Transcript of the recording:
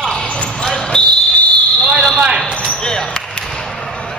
Давай, давай.